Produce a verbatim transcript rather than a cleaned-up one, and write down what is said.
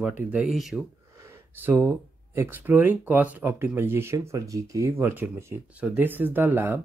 What is the issue? So exploring cost optimization for G K E virtual machine. So this is the lab.